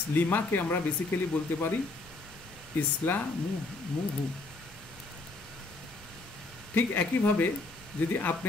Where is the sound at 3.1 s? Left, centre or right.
Left.